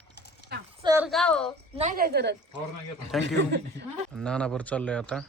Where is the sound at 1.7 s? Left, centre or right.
Right.